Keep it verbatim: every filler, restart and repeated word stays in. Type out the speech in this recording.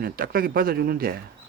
딱딱히 받아주는데.